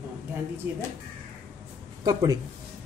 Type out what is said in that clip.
ध्यान दीजिए इधर, कपड़े।